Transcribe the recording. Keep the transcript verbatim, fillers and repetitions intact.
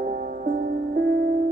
(no speech)